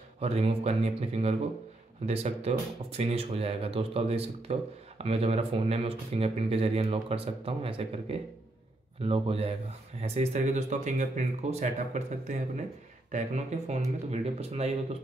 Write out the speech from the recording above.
और रिमूव करनी है अपने फिंगर को, देख सकते हो, और फिनिश हो जाएगा। दोस्तों आप देख सकते हो अब मैं जो मेरा फ़ोन है मैं उसको फिंगरप्रिंट के जरिए अनलॉक कर सकता हूँ, ऐसे करके अनलॉक हो जाएगा। ऐसे इस तरह के दोस्तों आप फिंगरप्रिंट को सेटअप कर सकते हैं अपने टेक्नो के फ़ोन में। तो वीडियो पसंद आई हो दोस्तों।